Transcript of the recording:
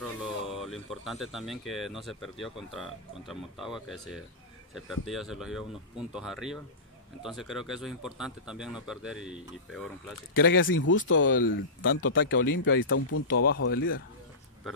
Lo importante también que no se perdió contra Motagua, que se perdía, se los iba unos puntos arriba. Entonces creo que eso es importante también, no perder y peor un clásico. ¿Crees que es injusto el tanto ataque a Olimpia y está un punto abajo del líder?